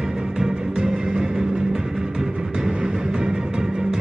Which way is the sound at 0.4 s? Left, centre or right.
Centre.